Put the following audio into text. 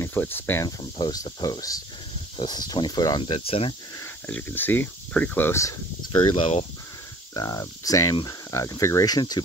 Foot span from post to post. So this is 20 foot on dead center. As you can see, pretty close. It's very level. Same configuration, 2.